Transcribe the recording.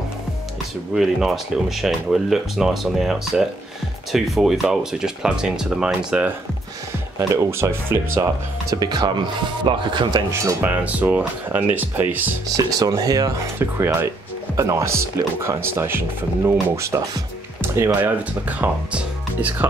It's a really nice little machine. Well, it looks nice on the outset. 240 volts, it just plugs into the mains there, and it also flips up to become like a conventional bandsaw, and this piece sits on here to create a nice little cutting station for normal stuff. Anyway, over to the cut. It's cut.